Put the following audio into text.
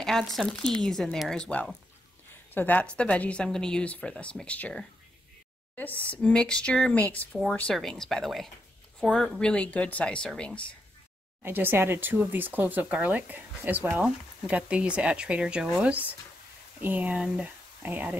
Add some peas in there as well. So that's the veggies I'm going to use for this mixture. This mixture makes 4 servings, by the way. 4 really good size servings. I just added 2 of these cloves of garlic as well. I got these at Trader Joe's, and I added